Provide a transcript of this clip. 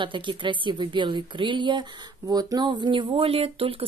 Такие красивые белые крылья. Вот, но в неволе только